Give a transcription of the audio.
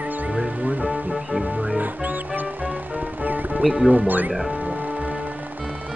Mine, I think you may think your mind out of what.